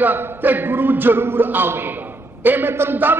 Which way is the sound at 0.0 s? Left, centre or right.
Right.